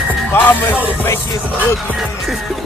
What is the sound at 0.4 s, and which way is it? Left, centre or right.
Music, left.